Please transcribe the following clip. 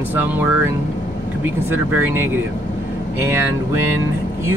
Some were and could be considered very negative. And when you